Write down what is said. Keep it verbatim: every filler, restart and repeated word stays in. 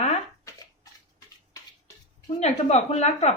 คุณอยากจะบอกคนรักกลับ